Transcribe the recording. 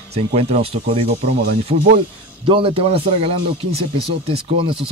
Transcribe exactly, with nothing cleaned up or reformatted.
Se encuentra nuestro código promo DaniFútbol, donde te van a estar regalando quince pesotes con nuestros